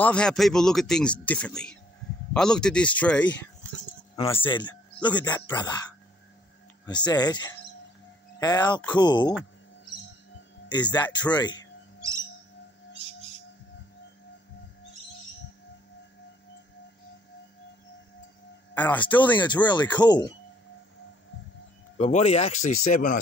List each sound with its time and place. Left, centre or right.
0.0 s speech: centre
4.4 s speech: centre
6.9 s speech: centre
10.7 s speech: centre
18.8 s speech: centre
19.1 s speech: centre
21.9 s speech: left